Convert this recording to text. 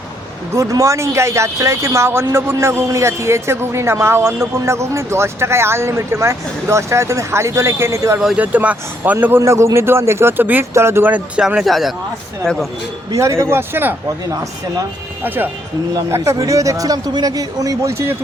Good morning guys, আজ চলে এসেছি মা অন্নপূর্ণা ঘুগনি কাছে। এসে ঘুগনি না, মা অন্নপূর্ণা ঘুগনি 10 টাকায় আনলিমিটেড, মানে 10 টাকায় তুমি হাঁড়ি তোলে খেয়ে নিতে পারবে। ওই জন্য মা অন্নপূর্ণা ঘুগনির দোকান দেখতে পাচ্ছ ভিড়, চলো দোকানের সামনে যাওয়া যাক। দেখো। বিহারি কাকু আসছে না? কদিন আসছে না। আচ্ছা, শুনলাম একটা ভিডিও দেখছিলাম, তুমি নাকি, উনি বলছে যে।